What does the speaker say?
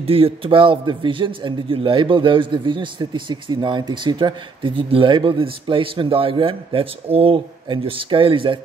Do your 12 divisions, and did you label those divisions, 30, 60, 90, etc.? Did you label the displacement diagram? That's all, and your scale is that.